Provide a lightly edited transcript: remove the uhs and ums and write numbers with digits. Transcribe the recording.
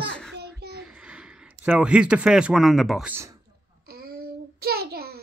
So who's the first one on the bus? JJ.